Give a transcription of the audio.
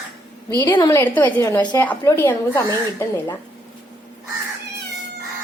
Video നമ്മൾ എടുത്തു വെച്ചിട്ടുണ്ട്, പക്ഷെ അപ്ലോഡ് ചെയ്യാൻ നമുക്ക് സമയം കിട്ടുന്നില്ല.